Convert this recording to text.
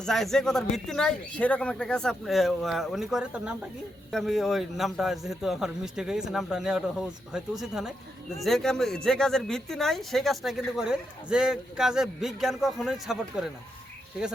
যে কথার ভিত্তি নাই সেরকম একটা কাজ আপনি উনি করে। তার নামটা কি? আমি ওই নামটা যেহেতু আমার মিস্টেক হয়ে গেছে, নামটা নেওয়াটা হয়তো উচিত হয় না। যে কাজের ভিত্তি নাই সেই কাজটা কিন্তু করে, যে কাজে বিজ্ঞান কখনোই সাপোর্ট করে না, ঠিক আছে।